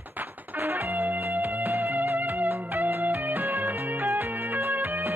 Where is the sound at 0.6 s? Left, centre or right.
Right.